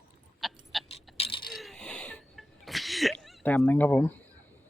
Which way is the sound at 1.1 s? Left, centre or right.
Left.